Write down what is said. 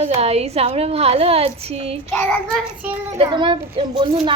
Guys, আমরা ভালো আছি। এটা তোমার বন্ধুর নাম।